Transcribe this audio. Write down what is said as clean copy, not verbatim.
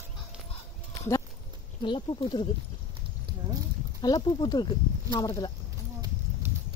நல்லா பூ பூத்துருக்கு, நல்லா பூ பூத்துருக்கு மாமரத்தில்.